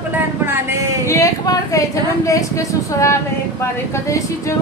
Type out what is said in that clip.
Plan बना ले। एक बार गए थे रमलेश के ससुराल, एक बार कदे ऐसी जगह।